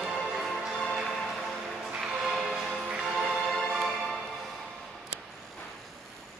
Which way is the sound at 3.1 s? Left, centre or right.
Centre.